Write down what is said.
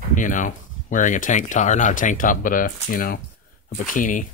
You know, wearing a tank top, or not a tank top, but a bikini.